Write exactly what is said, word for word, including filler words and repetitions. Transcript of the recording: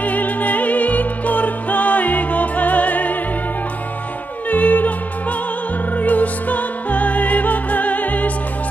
Neid korda iga päev. Nüüd on varjus ka päeva käes.